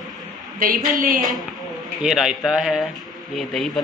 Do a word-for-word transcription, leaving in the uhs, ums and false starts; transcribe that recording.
दही भल्ले हैं। ये रायता है, ये दही।